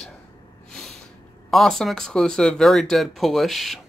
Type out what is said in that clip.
Awesome exclusive, very Deadpoolish.